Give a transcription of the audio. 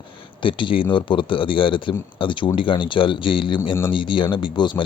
തെറ്റ് ചെയ്യുന്നവർ പുറത്ത് അധികാരത്തിലും അത് ചൂണ്ടിക്കാണിച്ചാൽ ജയിലിലും എന്ന നീതിയാണ് ബിഗ് ബോസ്.